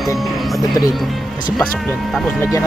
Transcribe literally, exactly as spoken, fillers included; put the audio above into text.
Pagdating rito. Kasi pasok yan. Tapos lagyan.